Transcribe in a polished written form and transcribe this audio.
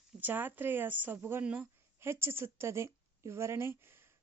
ಜಾತ್ರೆಯ ಸೊಬಗನ್ನು ಹೆಚ್ಚಿಸುತ್ತದೆ. ವಿವರಣೆ.